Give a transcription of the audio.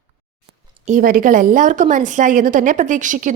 ഈ വരികൾ എല്ലാവർക്കും മനസ്സിലായി എന്ന് തന്നെ പ്രതീക്ഷിക്കുന്നു.